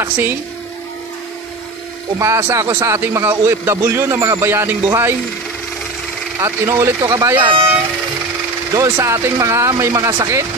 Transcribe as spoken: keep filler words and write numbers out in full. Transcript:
Taxi. Umaasa ako sa ating mga O F W na mga bayaning buhay. At inuulit ko kabayan, doon sa ating mga may mga sakit.